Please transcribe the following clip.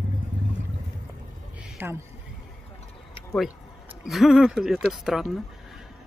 Там. Ой, это странно.